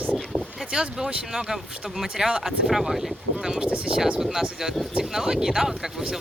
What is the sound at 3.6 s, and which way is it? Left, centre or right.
Speech, right.